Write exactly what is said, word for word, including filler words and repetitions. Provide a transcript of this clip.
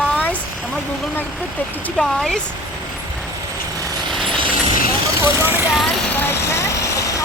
Guys, നമ്മൾ Google map തെറ്റിച്ചു guys. നമ്മൾ പോയാണ് ഗായ്സ്.